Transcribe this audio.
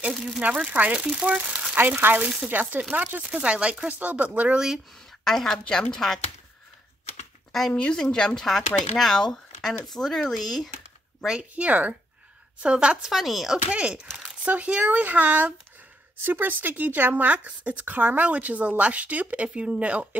If you've never tried it before, I'd highly suggest it, not just because I like crystal, but literally I have GemTac. I'm using GemTac right now, and it's literally right here. So that's funny. Okay, so here we have Super Sticky Gem Wax. It's Karma, which is a Lush dupe. If you know,